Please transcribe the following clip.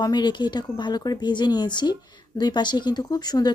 কমে রেখে এটা খুব ভালো করে ভেজে নিয়েছি। দুই পাশে কিন্তু খুব সুন্দর।